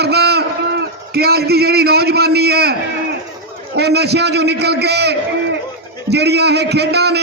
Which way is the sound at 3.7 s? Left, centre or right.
Right.